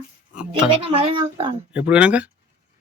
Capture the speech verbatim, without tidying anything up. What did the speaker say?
మళ్ళీ నవ్వుతాను. ఎప్పుడు పోయినాక?